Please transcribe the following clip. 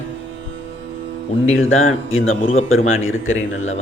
உன்னில்தான் இந்த முருகப்பெருமான் இருக்கிறேன் அல்லவா?